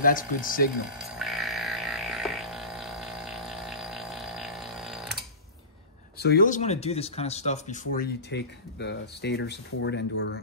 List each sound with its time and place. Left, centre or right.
0.0 s speech: left
1.1 s music: centre
6.1 s speech: left